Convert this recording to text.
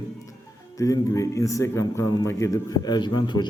Dediğim gibi Instagram kanalıma gelip Ercüment Hoca.